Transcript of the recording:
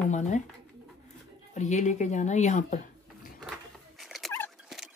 घुमाना है और ये लेके जाना है यहाँ पर।